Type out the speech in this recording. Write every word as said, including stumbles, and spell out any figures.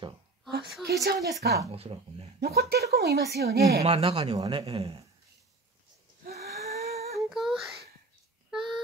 あ、消えちゃうんですか。うん、おそらくね。残ってる子もいますよね。うん、まあ中にはね。ええ。かわいい。